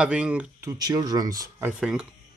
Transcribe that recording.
Having two children, I think.